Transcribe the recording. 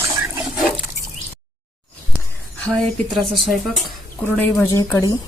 हा आहे पित्राचा स्वयंपाक, कुरडई, भजे, कढी.